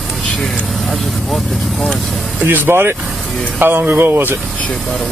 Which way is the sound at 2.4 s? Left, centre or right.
Right.